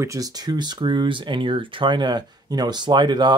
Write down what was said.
Which is two screws, and you're trying to, you know, slide it up.